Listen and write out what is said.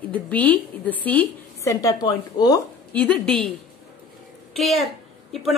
இது B, இது C, centre point O, இது D. Clear? இப்போ.